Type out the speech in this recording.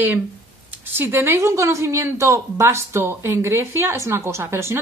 Si tenéis un conocimiento vasto en Grecia es una cosa, pero si no